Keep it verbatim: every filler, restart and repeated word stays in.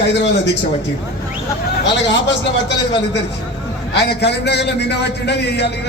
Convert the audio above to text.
హైదరాబాద్ దీక్ష పట్టిండు. వాళ్ళకి ఆపస్లో పట్టలేదు వాళ్ళిద్దరికి. ఆయన కరీంనగర్లో నిన్న పట్టిండని ఇవాళ.